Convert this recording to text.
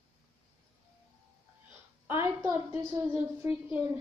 I thought this was a freaking.